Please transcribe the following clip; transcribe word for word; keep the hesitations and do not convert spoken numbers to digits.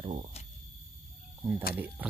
Ini tadi.